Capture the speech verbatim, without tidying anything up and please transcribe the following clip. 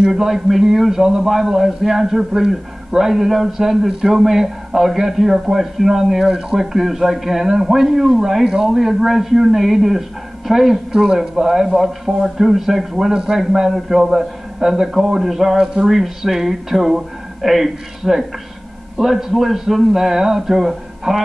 You'd like me to use on the Bible Has the Answer, please write it out, send it to me. I'll get to your question on the air as quickly as I can. And when you write, all the address you need is Faith to Live By, Box four two six, Winnipeg, Manitoba, and the code is R three C two H six. Let's listen now to